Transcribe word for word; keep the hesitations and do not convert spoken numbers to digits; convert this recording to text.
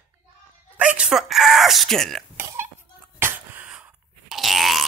Thanks for asking.